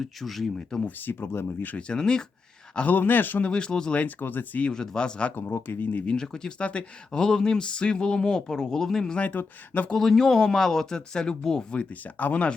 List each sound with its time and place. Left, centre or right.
0.0 s speech: centre
0.9 s speech: left
1.9 s speech: centre
2.9 s speech: left
3.4 s speech: centre
3.9 s speech: left
4.7 s speech: centre
5.3 s speech: left
5.9 s speech: left
6.1 s speech: centre
9.1 s speech: left
9.9 s speech: centre
11.7 s speech: left